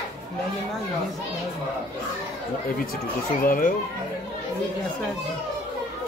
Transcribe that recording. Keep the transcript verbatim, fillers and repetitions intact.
Mwen mari, bien mari. Et puis tu te sauvé avec eux? Oui, grâce à Dieu.